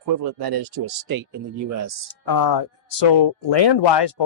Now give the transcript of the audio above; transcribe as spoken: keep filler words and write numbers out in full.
Equivalent that is to a state in the U S. Uh, so land-wise,